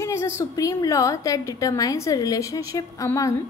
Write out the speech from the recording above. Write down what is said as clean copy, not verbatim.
Is a supreme law that determines the relationship among